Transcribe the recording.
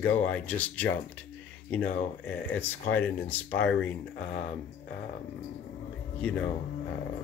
Go, I just jumped. You know, it's quite an inspiring, you know,